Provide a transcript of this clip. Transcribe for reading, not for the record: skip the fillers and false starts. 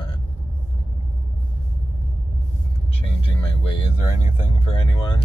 Changing my ways or anything for anyone.